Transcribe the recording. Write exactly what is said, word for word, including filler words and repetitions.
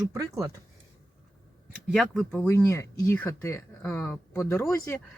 Приклад, як ви повинні їхати е, по дорозі.